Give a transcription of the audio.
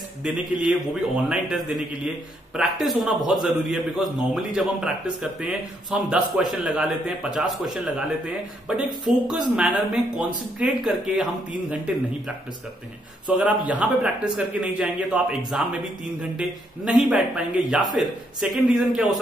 देने के लिए, वो भी ऑनलाइन टेस्ट देने के लिए प्रैक्टिस होना बहुत जरूरी है। Because normally जब हम प्रैक्टिस करते हैं तो हम 10 क्वेश्चन लगा लेते हैं, 50 क्वेश्चन लगा लेते हैं, बट एक फोकस मैनर में कॉन्सेंट्रेट करके हम 3 घंटे नहीं प्रैक्टिस करते हैं। सो अगर आप यहां पे प्रैक्टिस करके नहीं जाएंगे तो आप एग्जाम में भी 3 घंटे नहीं बैठ पाएंगे। या फिर सेकेंड रीजन क्या हो सकता